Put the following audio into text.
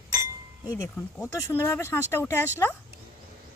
এই দেখুন কত সুন্দরভাবে শাঁসটা উঠে আসলো।